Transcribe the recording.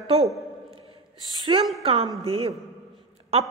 तो स्वयं कामदेव।